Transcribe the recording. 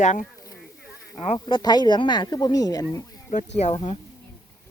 อง เอารถไถเหลืองมาคือบ่มีอันรถเกี่ยวฮะ